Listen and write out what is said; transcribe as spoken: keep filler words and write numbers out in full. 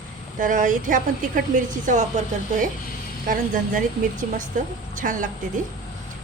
तर इथे आपण तिखट मिरचीचा वापर करतो आहे, कारण झणझणीत मिरची मस्त छान लागते ती.